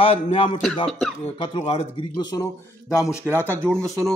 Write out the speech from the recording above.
نیام اٹی دا قتل و غارت گریک مسنو، دا مشکلات آک جوڑ مسنو۔